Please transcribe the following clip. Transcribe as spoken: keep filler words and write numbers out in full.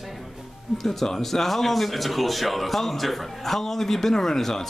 That's honest. Now, how long have, It's, it's a cool show, though. It's how, something different. How long have you been a Renaissance